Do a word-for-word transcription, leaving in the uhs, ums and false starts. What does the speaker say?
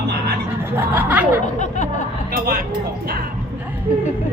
หมานี่ กะว่าของงาม